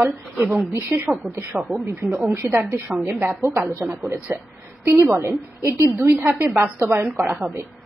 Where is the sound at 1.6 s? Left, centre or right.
Right.